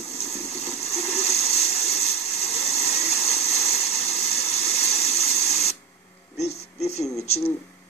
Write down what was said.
Bir film için.